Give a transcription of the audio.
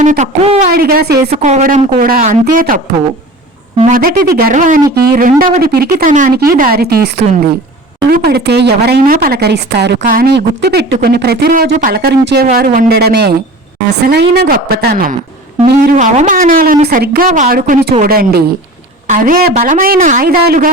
తక్కువ వాడిగా చేసుకోవడం కూడా అంతే తప్పు. మొదటిది గర్వానికి, రెండవది పిరికితనానికి దారితీస్తుంది. పడితే ఎవరైనా పలకరిస్తారు, కానీ గుర్తు పెట్టుకుని ప్రతిరోజు పలకరించేవారు ఉండడమే అసలైన గొప్పతనం. మీరు అవమానాలను సరిగ్గా వాడుకొని చూడండి, అవే బలమైన ఆయుధాలుగా.